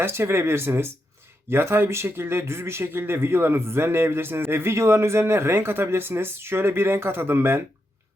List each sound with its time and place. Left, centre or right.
0.0 s speech: right